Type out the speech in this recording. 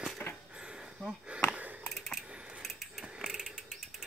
No.